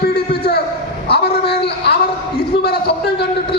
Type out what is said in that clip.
പീഡിപ്പിച്ച് അവരുടെ പേരിൽ അവർ ഇന്നുവരെ സ്വപ്നം കണ്ടിട്ടില്ല.